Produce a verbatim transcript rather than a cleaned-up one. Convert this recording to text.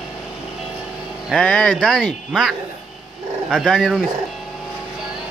Hey, Dani, ma. A Dani Rumis.